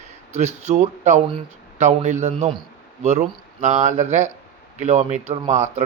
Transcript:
തൃശ്ശൂർ ടൗണിൽ നിന്നും വെറും 4.5 കിലോമീറ്റർ മാത്രം.